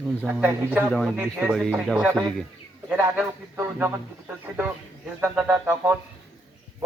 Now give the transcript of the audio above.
জামাই, বিদেশি জামাই বিদেশ বাড়ি যাওয়া ছেলেকে। এর আগেও কিন্তু যখন জীবিত ছিল ইসলাম দাদা তখন।